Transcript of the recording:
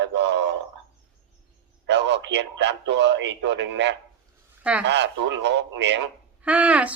แล้วก็เขียนสามตัวอีกตัวหนึ่งนะ ค่ะ 506เหนียง 5